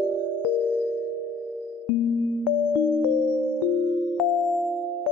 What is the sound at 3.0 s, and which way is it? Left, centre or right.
Electric piano, left.